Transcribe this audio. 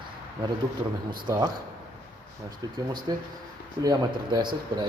На редукторних мостах. Бачите, які мости. Колія 1,10 м, передній.